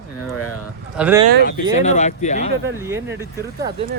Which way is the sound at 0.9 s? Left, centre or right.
Centre.